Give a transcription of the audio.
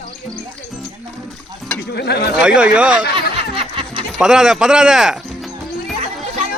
ஐயோ ஐயோ, பதறாத பதறாத.